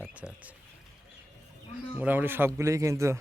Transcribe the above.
আচ্ছা আচ্ছা, মোটামুটি সবগুলোই কিন্তু।